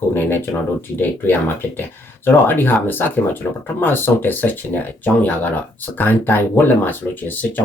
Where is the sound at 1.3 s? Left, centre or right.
Left.